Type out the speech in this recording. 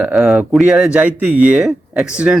কুরিয়ারে যাইতে গিয়ে অ্যাক্সিডেন্ট।